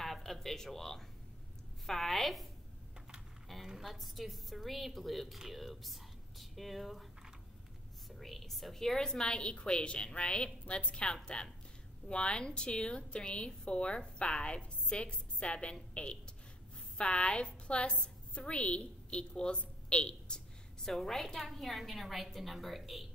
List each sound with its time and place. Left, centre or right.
0.0 s a sound: centre
1.9 s a woman's voice: centre
3.6 s a woman's voice: centre
8.2 s a woman's voice: centre; by 19.6 s left
19.9 s a sound: left
20.9 s a woman's voice: centre